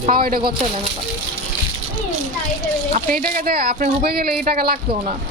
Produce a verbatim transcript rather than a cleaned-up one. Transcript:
হ্যাঁ, এটা গচ্ছা নেন আবার। আপনি এই টাকা দেয় আপনি হুবে গেলে এই টাকা লাগতো না।